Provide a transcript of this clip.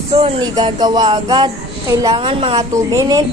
So, hindi gagawa agad. Kailangan mga 2 minutes.